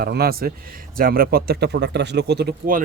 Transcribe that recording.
ধারণা আছে যে আমরা প্রত্যেকটা প্রোডাক্টের আসলে কতটুকু কোয়ালিটি।